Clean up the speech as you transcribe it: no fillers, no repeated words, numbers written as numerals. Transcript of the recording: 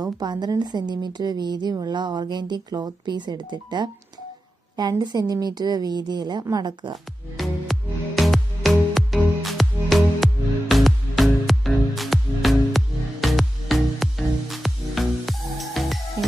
12 centimetre വീതിയുമുള്ള organic cloth piece എടുത്തിട്ട് 2 centimetre വീതിയിൽ മടക്കുക.